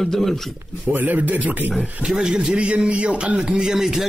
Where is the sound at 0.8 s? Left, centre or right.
Right.